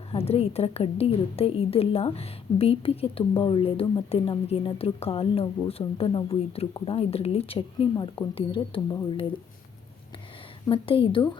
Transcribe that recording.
ಆದರೆ ಈ ಥರ ಕಡ್ಡಿ ಇರುತ್ತೆ. ಇದೆಲ್ಲ BPಗೆ ತುಂಬ ಒಳ್ಳೆಯದು. ಮತ್ತು ನಮಗೇನಾದರೂ ಕಾಲು ನೋವು, ಸೊಂಟ ನೋವು ಇದ್ದರೂ ಕೂಡ ಇದರಲ್ಲಿ ಚಟ್ನಿ ಮಾಡ್ಕೊಂಡು ತಿಂದರೆ ತುಂಬ ಒಳ್ಳೆಯದು. ಮತ್ತು ಇದು.